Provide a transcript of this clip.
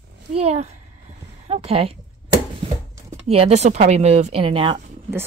Yeah. Okay. Yeah, this will probably move in and out. This